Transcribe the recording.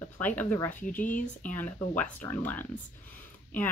The Plight of the Refugees and The Western Lens.